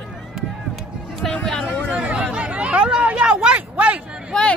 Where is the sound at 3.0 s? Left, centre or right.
Centre.